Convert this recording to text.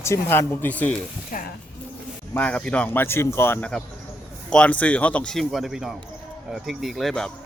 ชิมผ่านผมสิซื้อ ค่ะ มาครับพี่น้องมาชิมก่อนนะครับ ก่อนซื้อเขาต้องชิมก่อนนะพี่น้องเทคนิคเลยแบบ